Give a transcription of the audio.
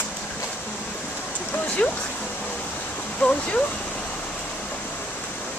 Bonjour. Bonjour.